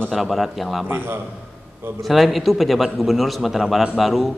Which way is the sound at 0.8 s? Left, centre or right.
Right.